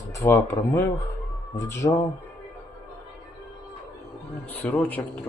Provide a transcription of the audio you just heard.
Два промив, віджав. Сирочок.